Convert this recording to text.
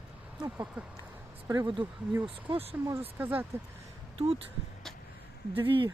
Ну, поки з приводу Нью-Скоші можу сказати. Тут дві.